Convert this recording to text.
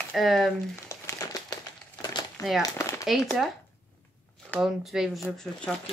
Nou ja, eten. Gewoon twee van zulke soort zakjes.